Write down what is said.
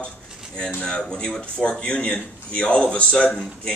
And when he went to Fork Union, he all of a sudden